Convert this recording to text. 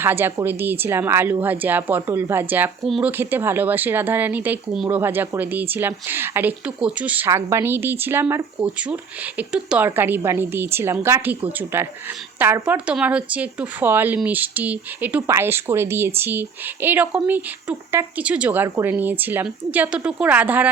ভাজা করে দিয়েছিলাম, আলু ভাজা, পটল ভাজা, কুমড়ো খেতে ভালোবাসে রাধারানী, তাই কুমড়ো ভাজা করে দিয়েছিলাম। আর একটু কচুর শাক বানিয়ে দিয়েছিলাম, আর কচুর একটু তরকারি বানিয়ে দিয়েছিলাম, গাঠি কচুটার। তারপর তোমার হচ্ছে একটু ফল, মিষ্টি, একটু পায়েস করে দিয়েছি। এইরকমই টুকটাক কিছু জোগাড় করে নিয়েছিলাম যতটুকু। রাধারানী।